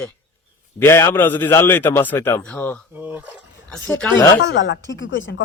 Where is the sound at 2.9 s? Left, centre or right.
Right.